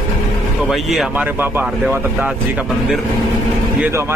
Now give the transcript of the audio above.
तो भाई ये हमारे बाबा हरदेवा दास जी का मंदिर, ये जो हमारे।